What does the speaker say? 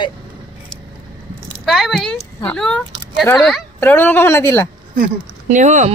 Bye बाई पिलू. रडू रडू नको म्हणा तिला. नेहू.